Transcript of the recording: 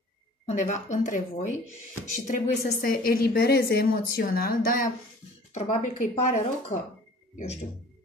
undeva între voi și trebuie să se elibereze emoțional, de-aia probabil că îi pare rău că, eu știu,